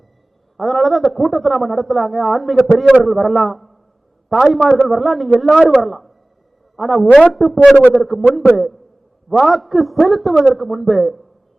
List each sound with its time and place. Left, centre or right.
0.5 s a man's voice: centre